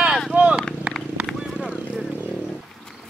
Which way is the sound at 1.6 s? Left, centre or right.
Centre.